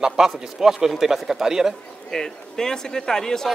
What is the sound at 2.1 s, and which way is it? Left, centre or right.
A man's voice, centre.